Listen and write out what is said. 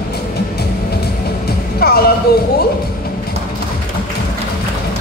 Carla Gogul.